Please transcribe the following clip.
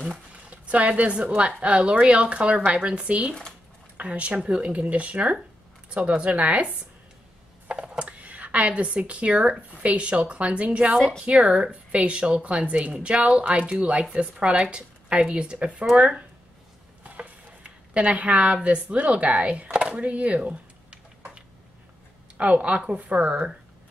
So I have this L'Oreal Color Vibrancy shampoo and conditioner. So those are nice. I have the Secure Facial Cleansing Gel. Secure Facial Cleansing Gel. I do like this product. I've used it before. Then I have this little guy. What are you? Oh, Aquaphor.